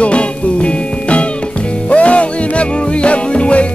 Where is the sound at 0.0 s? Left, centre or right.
Left.